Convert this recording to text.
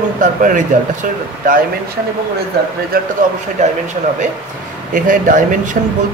এবং তারপরে রেজাল্ট। আসলে ডাইমেনশন এবং রেজাল্ট, রেজাল্টটা তো অবশ্যই ডাইমেনশন হবে। এখানে ডাইমেনশন বলতে